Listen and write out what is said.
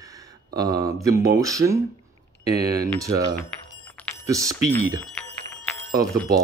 The motion and the speed of the ball.